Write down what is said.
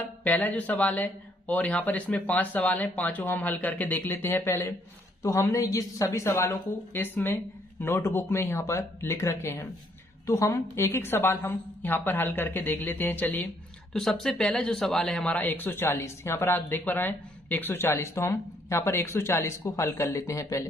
पहला जो सवाल है और यहाँ पर इसमें 5 सवाल हैं, पांचों हम हल करके देख लेते हैं पहले। तो हमने ये सभी सवालों को इसमें नोटबुक में यहाँ पर लिख रखे हैं, तो हम एक एक सवाल हम यहाँ पर हल करके देख लेते हैं। चलिए, तो सबसे पहला जो सवाल है हमारा 140, यहाँ पर आप देख पा रहे हैं 140, तो हम यहाँ पर 140 को हल कर लेते हैं पहले।